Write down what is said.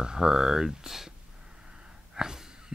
Hertz.